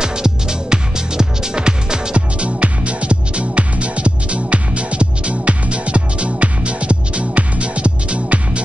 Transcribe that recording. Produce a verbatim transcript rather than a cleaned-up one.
(no speech)